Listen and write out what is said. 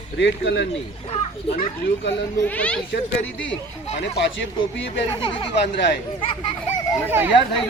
Red કલરની અને blue કલરનું ઉપર ટી શર્ટ પહેરી હતી અને પાછી એક ટોપી પહેરી દીધી હતી વાંદરાએ અને તૈયાર થઈ.